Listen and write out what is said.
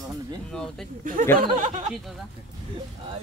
No, usted chiquito, ¿verdad?